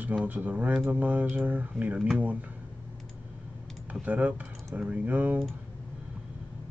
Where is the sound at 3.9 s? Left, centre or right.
Centre.